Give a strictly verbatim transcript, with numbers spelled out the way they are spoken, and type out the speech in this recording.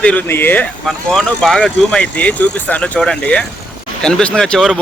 తిరుగుతుంది. మన ఫోన్ బాగా జూమ్ అయింది, చూపిస్తాను చూడండి. కనిపిస్తుంది కదా చివరి.